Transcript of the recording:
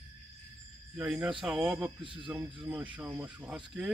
E aí nessa obra precisamos desmanchar uma churrasqueira.